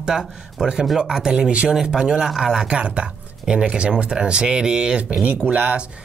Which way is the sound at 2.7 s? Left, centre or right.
Right.